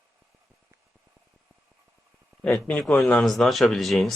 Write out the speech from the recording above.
Evet, minik oyunlarınızda açabileceğiniz.